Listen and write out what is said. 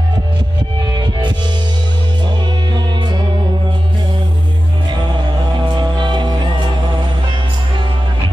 Apa ora kelingan?